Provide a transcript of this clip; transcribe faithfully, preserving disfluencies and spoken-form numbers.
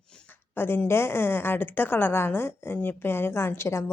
അതിന്റെ അടുത്ത കളറാണ് ഇനിയിപ്പോൾ ഞാൻ കാണിച്ചു തരാൻ.